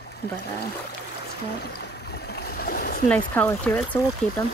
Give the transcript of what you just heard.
But it's got some nice color to it, so we'll keep him.